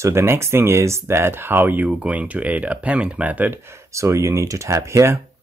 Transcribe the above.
So the next thing is that how you going to add a payment method. So you need to tap here.